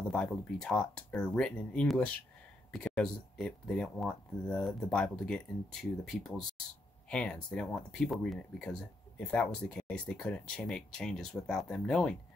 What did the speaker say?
the Bible to be taught or written in English because they didn't want the Bible to get into the people's hands. They didn't want the people reading it because if that was the case, they couldn't make changes without them knowing.